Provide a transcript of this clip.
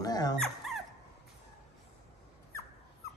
Now.